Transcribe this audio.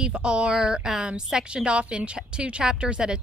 Are sectioned off in two chapters at a